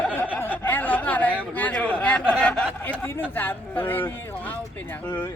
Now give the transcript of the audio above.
แอนเราว่าอะไร งาน MT13 ประเพณีของเฮาเป๋นหยัง เออ